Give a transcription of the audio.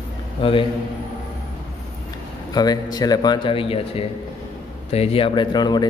હવે છેલ્લે 5 આવી ગયા છે, તો હજી આપણે 3 વડે.